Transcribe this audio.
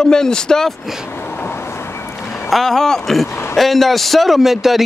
And stuff. And that settlement that he